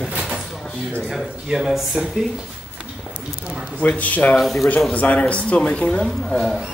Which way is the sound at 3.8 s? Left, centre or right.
Left.